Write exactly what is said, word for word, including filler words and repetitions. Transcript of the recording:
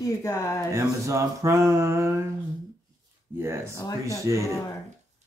You guys. Amazon Prime. Yes, I like appreciate it.